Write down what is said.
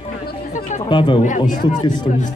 Paweł, Ostródzkie Stronnictwo.